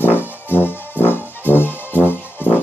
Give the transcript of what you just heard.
(no speech)